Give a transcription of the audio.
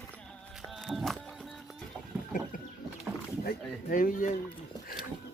এই।